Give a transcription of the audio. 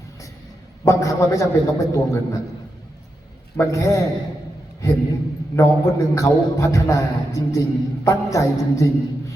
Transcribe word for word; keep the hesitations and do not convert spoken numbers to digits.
บางครั้งมันไม่จำเป็นต้องเป็นตัวเงินนะ มันแค่ เห็นน้องคนหนึ่งเขาพัฒนาจริง ๆ ตั้งใจจริง ๆ